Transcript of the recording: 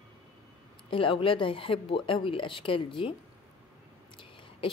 الأولاد هيحبوا قوي الاشكال دي.